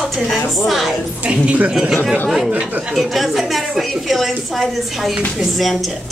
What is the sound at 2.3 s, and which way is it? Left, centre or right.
A woman's voice, centre.